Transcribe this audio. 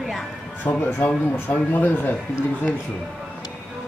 সব সব সবই মরে গেছে, পিকনিক গেছে।